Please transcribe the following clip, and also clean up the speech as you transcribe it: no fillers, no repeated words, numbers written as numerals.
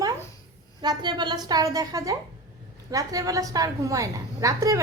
রাত্রের বেলা স্টার দেখা যায়, রাত্রের বেলা স্টার ঘুমায় না, রাত্রের।